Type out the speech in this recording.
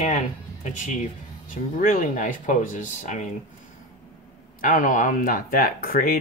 Can achieve some really nice poses. I mean, I don't know, I'm not that creative.